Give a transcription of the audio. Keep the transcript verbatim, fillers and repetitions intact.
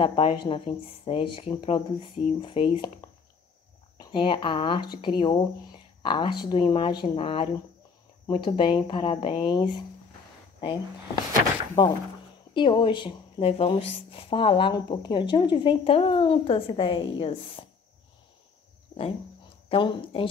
Da página vinte e sete, quem produziu, fez, né, a arte, criou a arte do imaginário. Muito bem, parabéns, né? Bom, e hoje nós vamos falar um pouquinho de onde vem tantas ideias, né? Então, a gente